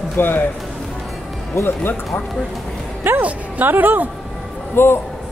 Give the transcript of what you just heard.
But will it look awkward? No, not at all. Well,